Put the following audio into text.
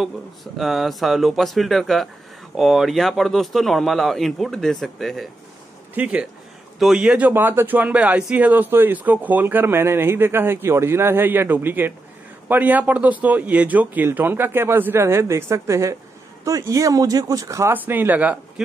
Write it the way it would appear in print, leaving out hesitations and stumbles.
लो pass filter का, और यहाँ पर दोस्तों नॉर्मल इनपुट दे सकते हैं, ठीक है। तो ये जो 7294 IC है दोस्तों, इसको खोलकर मैंने नहीं देखा है कि ओरिजिनल है या डुप्लीकेट। पर यहाँ पर दोस्तों ये जो केल्ट्रॉन का कैपेसिटर है देख सकते हैं, तो ये मुझे कुछ खास नहीं लगा।